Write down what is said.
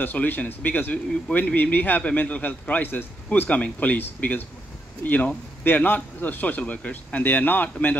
The solution is, because when we have a mental health crisis, who's coming? Police, because they are not social workers and they are not mental.